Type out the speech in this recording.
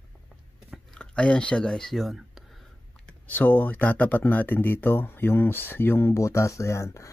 Ayan siya guys, yon. So, itatapat natin dito yung butas, ayan.